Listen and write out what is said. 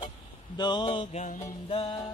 Doganda.